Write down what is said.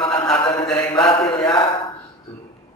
Makan harta negara yang batil ya. Tuh.